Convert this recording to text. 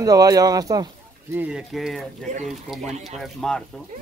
Ya van a estar. Sí, de que como en marzo.